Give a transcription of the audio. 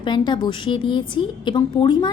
প্যানটা বসিয়ে দিয়েছি এবং পরিমাণ।